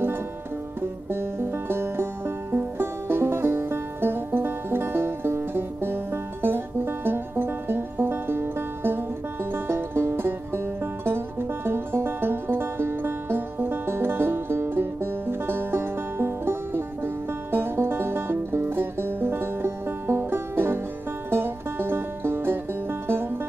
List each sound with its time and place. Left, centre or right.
1.1 s music: right